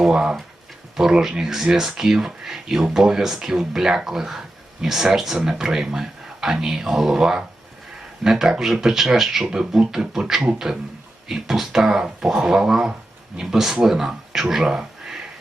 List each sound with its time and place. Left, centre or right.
0.0 s speech: centre